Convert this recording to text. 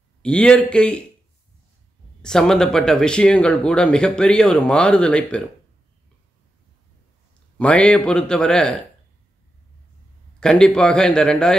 இயற்கை சம்பந்தப்பட்ட விஷயங்கள் கூட மிகப்பெரிய ஒரு மாறுதலை பெறும். மழையை பொறுத்தவரை கண்டிப்பாக இந்த